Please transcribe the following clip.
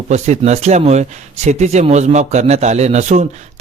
उपस्थित नसल्यामुळे शेतीचे मोजमाप करण्यात आले नसून.